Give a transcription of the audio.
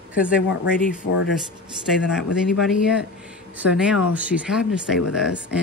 Because they weren't ready for her to stay the night with anybody yet. So now she's having to stay with us.